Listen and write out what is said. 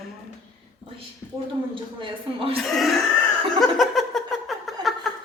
Ay, orada mıncıklayasım var.